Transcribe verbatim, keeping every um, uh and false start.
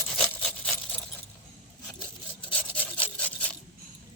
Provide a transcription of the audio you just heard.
(no speech)